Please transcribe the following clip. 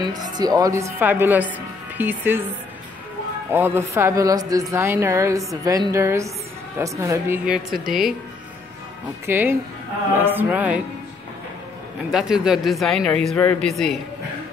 See all these fabulous pieces, all the fabulous designers, vendors that's gonna be here today. Okay, that's right. And that is the designer. He's very busy.